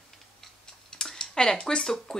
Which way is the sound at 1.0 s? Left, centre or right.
Centre.